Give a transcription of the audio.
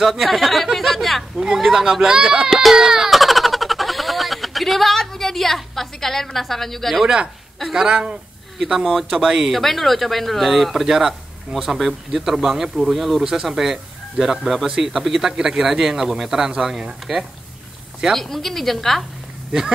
Episodenya. Episodenya. Mumpung kita nggak belanja. Gede banget punya dia. Pasti kalian penasaran juga. Ya udah, sekarang kita mau cobain. Cobain dulu, cobain dulu. Dari perjarak mau sampai dia terbangnya pelurunya lurusnya sampai jarak berapa sih? Tapi kita kira-kira aja ya, nggak bawa meteran soalnya. Oke? Siap? Mungkin di jengkal.